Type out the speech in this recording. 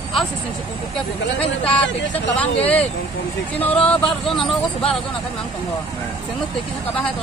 Ang se sing se kutuk ke kutuk khai ta tei kisa kabang de. Chini oro 12 jona nogo se 12 jona khai mang tongo. Chwngno tei kisa kabang hai.